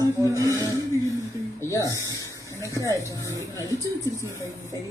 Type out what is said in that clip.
ஐயா. எனக்கு அடிச்சு வச்சிருச்சு.